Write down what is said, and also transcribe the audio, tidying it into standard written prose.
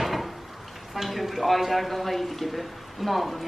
Sanki öbür Ayder daha iyiydi gibi. Bunu aldım.